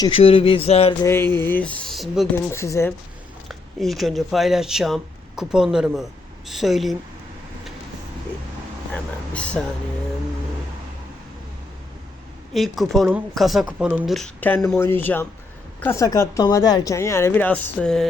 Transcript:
Şükür bizler de iyiyiz. Bugün size ilk önce paylaşacağım kuponlarımı söyleyeyim. Hemen bir saniye. İlk kuponum kasa kuponumdur. Kendim oynayacağım. Kasa katlama derken yani biraz